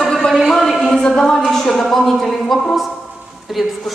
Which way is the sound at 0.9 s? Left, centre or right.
Centre.